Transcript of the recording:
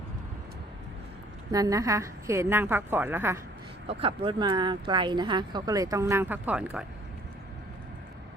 นั่นนะคะ เคนนั่งพักผ่อนแล้วค่ะ เขาขับรถมาไกลนะคะ เขาก็เลยต้องนั่งพักผ่อนก่อน